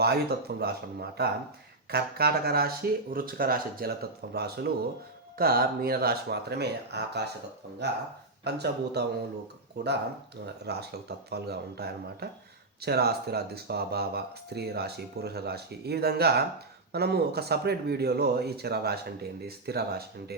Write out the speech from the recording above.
వాయుతత్వం రాశులు అన్నమాట. కర్కాటక రాశి, వృశ్చిక రాశి జలతత్వం రాశులు, ఒక మీనరాశి మాత్రమే ఆకాశతత్వంగా పంచభూతములు కూడా రాశులకు తత్వాలుగా ఉంటాయన్నమాట. చర, స్థిర, స్వభావ, స్త్రీ రాశి, పురుష రాశి, ఈ విధంగా మనము ఒక సపరేట్ వీడియోలో ఈ చర రాశి అంటే ఏంది, స్థిర రాశి అంటే.